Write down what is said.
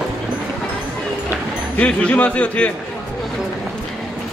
뒤에 조심하세요, 뒤에.